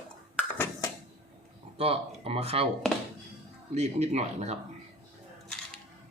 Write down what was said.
ก็เอามาเข้า รีดนิดหน่อยนะครับ